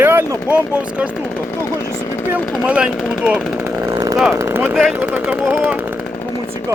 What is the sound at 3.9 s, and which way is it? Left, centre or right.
Chainsaw, right.